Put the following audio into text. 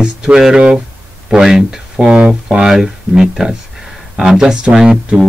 Is 12.45 meters. I'm just trying to